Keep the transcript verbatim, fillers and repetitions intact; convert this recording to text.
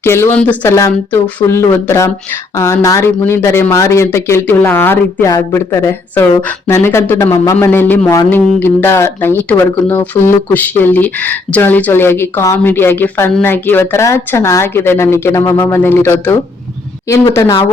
ಕೆಲವೊಂದು ಸಲ ಅಂತೂ ಫುಲ್ ಒಂಥರ ಆ, ನಾರಿ ಮುನಿದರೆ ಮಾರಿ ಅಂತ ಕೇಳ್ತೀವಲ್ಲ, ಆ ರೀತಿ ಆಗ್ಬಿಡ್ತಾರೆ. ಸೊ ನನಗಂತೂ ನಮ್ಮಮ್ಮ ಮನೆಯಲ್ಲಿ ಮಾರ್ನಿಂಗ್ ಇಂದ ನೈಟ್ ವರ್ಗುನು ಫುಲ್ ಖುಷಿಯಲ್ಲಿ, ಜಾಲಿ ಜಾಲಿಯಾಗಿ, ಕಾಮಿಡಿಯಾಗಿ, ಫನ್ ಆಗಿ ಒಂಥರ ಚೆನ್ನಾಗಿದೆ ನನಗೆ ನಮ್ಮಮ್ಮ ಮನೇಲಿರೋದು. ಏನ್ ಗೊತ್ತಾ, ನಾವು.